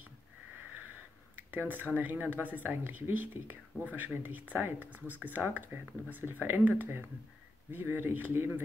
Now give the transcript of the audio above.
Der uns daran erinnert, was ist eigentlich wichtig, wo verschwende ich Zeit, was muss gesagt werden, was will verändert werden, wie würde ich leben,